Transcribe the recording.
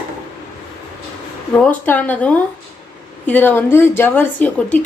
Roast ஆனதும் இதில் வந்து ஜவ்வரிசியை கொட்டி.